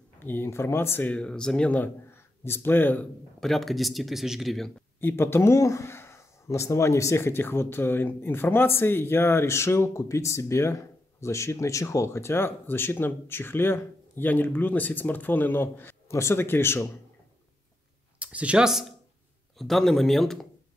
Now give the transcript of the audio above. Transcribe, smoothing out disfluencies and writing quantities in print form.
и информации, замена дисплея порядка 10 тысяч гривен. И потому на основании всех этих вот информаций я решил купить себе защитный чехол. Хотя в защитном чехле я не люблю носить смартфоны, но все-таки решил. Сейчас, в данный момент,